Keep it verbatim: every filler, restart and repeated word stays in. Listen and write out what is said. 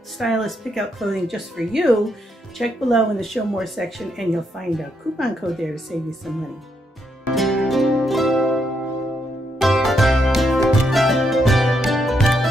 Stylist pick out clothing just for you, check below in the show more section and you'll find a coupon code there to save you some money.